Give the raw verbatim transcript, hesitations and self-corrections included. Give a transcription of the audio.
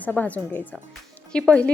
भाजून घ्यायचा. ही पहिली.